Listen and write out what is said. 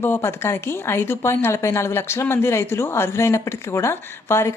పథకానికి 5.44 లక్షల మంది రైతులు అర్హులైనప్పటికీ కూడా వారికి